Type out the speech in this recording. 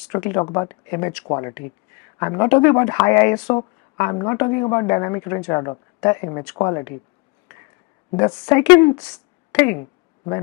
Strictly talk about image quality. I'm not talking about high ISO, I'm not talking about dynamic range at all, the image quality. The second thing, when